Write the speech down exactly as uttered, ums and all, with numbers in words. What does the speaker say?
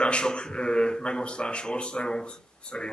Megoszlása országok szerint.